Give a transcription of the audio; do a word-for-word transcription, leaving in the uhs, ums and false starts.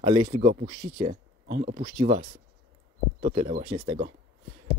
Ale jeśli go opuścicie, on opuści was. To tyle właśnie z tego.